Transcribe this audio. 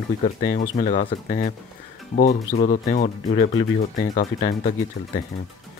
कोई करते हैं उसमें लगा सकते हैं। बहुत खूबसूरत होते हैं और ड्यूरेबल भी होते हैं, काफ़ी टाइम तक ये चलते हैं।